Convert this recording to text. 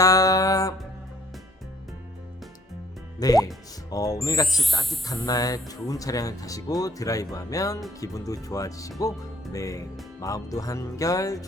네, 오늘같이 따뜻한 날 좋은 차량을 타시고 드라이브하면 기분도 좋아지시고, 네, 마음도 한결.